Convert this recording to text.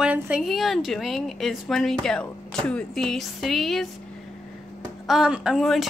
What I'm thinking on doing is when we go to the cities, I'm going to